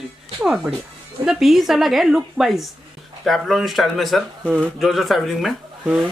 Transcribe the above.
बहुत बढ़िया, मतलब पीस अलग है look wise. Peplum style में sir, georgette fabric में।